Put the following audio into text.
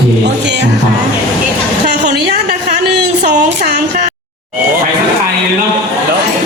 โอเค นะครับ ค่ะขออนุญาตนะคะหนึ่งสองสามค่ะ ไปสักไกลเลยเนาะ